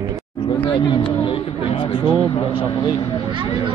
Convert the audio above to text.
Sto, Schaffnerei.